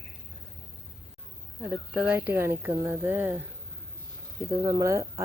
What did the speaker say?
അടുത്തതായിട്ട് കാണിക്കുന്നത് ഇത് നമ്മൾ.